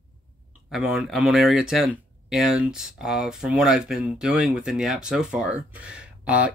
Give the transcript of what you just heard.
I'm on Area 10, and from what I've been doing within the app so far,